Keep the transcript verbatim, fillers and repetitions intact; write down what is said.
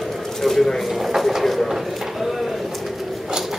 Have a good night. Take care, bro.